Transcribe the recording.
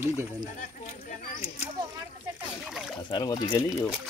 দেবেন। তার মধ্যে গেলি।